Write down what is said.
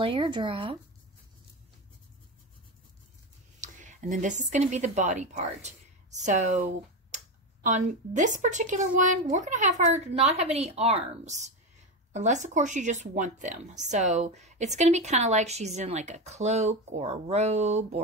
Layer dry. And then this is going to be the body part. So on this particular one, we're going to have her not have any arms, unless, of course, you just want them. So it's going to be kind of like she's in like a cloak or a robe.